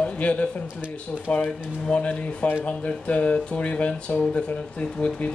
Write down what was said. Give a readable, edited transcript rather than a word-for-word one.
Yeah, definitely. So far I didn't won any 500 tour event, so definitely it would be.